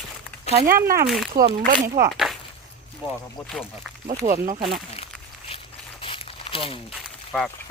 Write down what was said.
ถ้ายามน้ำท่วมบ่นี่พ่อ บ่ครับบ่ท่วมครับ บ่ท่วมเนาะค่ะเนาะ ช่วงปาก